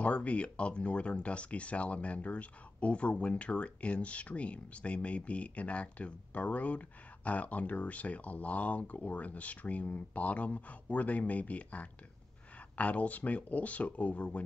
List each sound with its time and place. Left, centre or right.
0.0 s speech: left